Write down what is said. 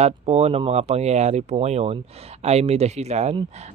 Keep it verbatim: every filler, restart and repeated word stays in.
Lahat po ng mga pangyayari po ngayon ay may dahilan.